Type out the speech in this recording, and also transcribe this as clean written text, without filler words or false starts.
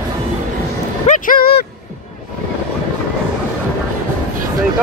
Richard!